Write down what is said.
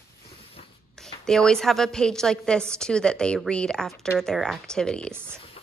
They always have a page like this too that they read after their activities.